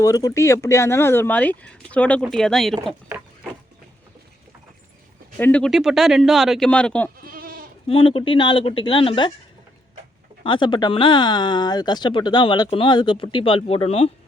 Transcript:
ஒரு குட்டி எப்படியா இருந்தாலும் அது ஒரு மாதிரி சோடை குட்டியாக தான் இருக்கும். 2 குட்டி போட்டால் ரெண்டும் ஆரோக்கியமாக இருக்கும். 3 குட்டி 4 குட்டிக்கெலாம் நம்ம ஆசைப்பட்டோம்னா அது கஷ்டப்பட்டு தான் வளர்க்கணும். அதுக்கு புட்டி பால் போடணும்.